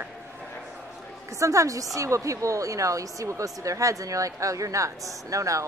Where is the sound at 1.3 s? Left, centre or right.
Right.